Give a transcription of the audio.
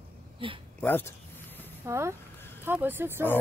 Left? Huh? Papa, sit still.